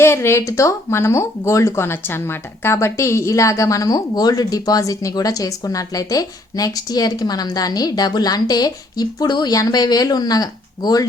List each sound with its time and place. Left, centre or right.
0.0 s speech: left